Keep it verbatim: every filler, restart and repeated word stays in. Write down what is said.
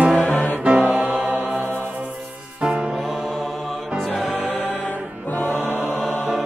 And.